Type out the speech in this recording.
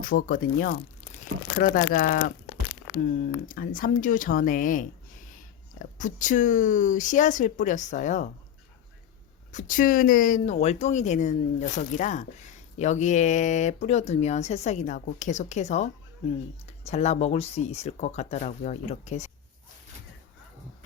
두었거든요. 그러다가 한 3주 전에 부추 씨앗을 뿌렸어요. 부추는 월동이 되는 녀석이라 여기에 뿌려두면 새싹이 나고 계속해서 잘라 먹을 수 있을 것 같더라고요. 이렇게.